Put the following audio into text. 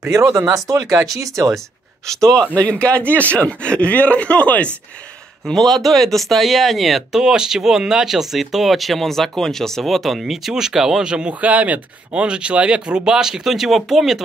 Природа настолько очистилась, что на win condition вернулась. Молодое достояние, то, с чего он начался, и то, чем он закончился. Вот он, Митюшка, он же Мухаммед, он же человек в рубашке. Кто-нибудь его помнит?